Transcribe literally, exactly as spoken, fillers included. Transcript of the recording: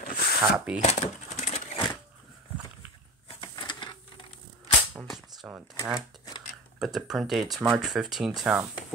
Copy. Still intact, but the print date's March fifteenth, two thousand.